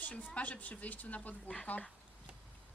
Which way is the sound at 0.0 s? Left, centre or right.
Left.